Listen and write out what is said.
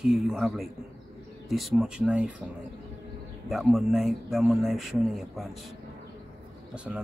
Here you have like this much knife and like that much knife showing in your pants. That's another.